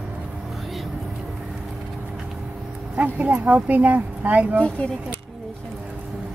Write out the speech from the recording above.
Ángela, opina algo. ¿Qué querés que opine yo?